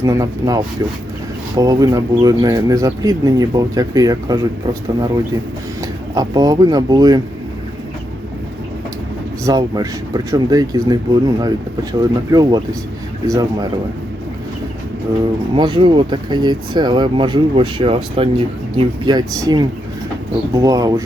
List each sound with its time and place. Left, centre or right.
0.0 s speech: centre
6.1 s speech: centre
9.4 s speech: centre
15.5 s speech: centre